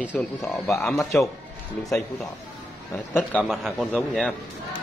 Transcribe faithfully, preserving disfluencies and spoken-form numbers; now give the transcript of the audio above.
Sơn Phú Thọ và ám mắt trâu lưng xanh Phú Thọ. Đấy, tất cả mặt hàng con giống nhà em.